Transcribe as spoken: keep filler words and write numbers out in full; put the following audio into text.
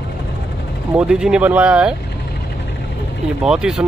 मोदी जी ने बनवाया है। ये बहुत ही सुंदर।